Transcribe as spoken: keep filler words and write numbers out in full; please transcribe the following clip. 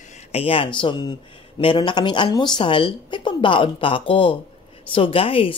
Ayan, so meron na kaming almusal, may pambaon pa ako. So guys,